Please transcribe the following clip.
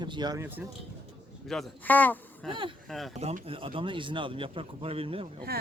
Hepsi yarın hepsini. Biraz da. Adamdan izini aldım. Yaprak koparabilir miyim?